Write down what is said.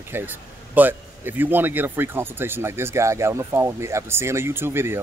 Case. But if you want to get a free consultation like this guy got on the phone with me after seeing a YouTube video,